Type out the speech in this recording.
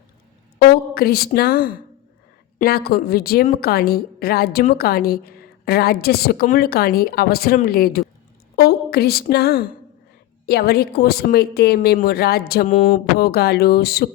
ఓ కృష్ణ, నాకు విజయము కానీ రాజ్యము కానీ రాజ్య సుఖములు కానీ అవసరం లేదు. ఓ కృష్ణ, ఎవరి కోసమైతే మేము రాజ్యము, భోగాలు,